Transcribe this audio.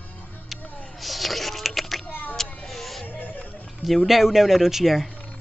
No, no, no, no, don't you dare.